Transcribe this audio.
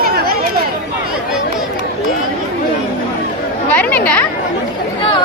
வருணுங்க.